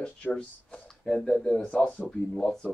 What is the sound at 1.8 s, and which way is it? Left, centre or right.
Speech, left.